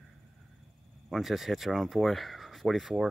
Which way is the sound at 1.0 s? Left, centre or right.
Centre.